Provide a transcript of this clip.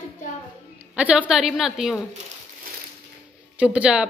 अच्छा, अफ्तारी बनाती हूँ चुपचाप।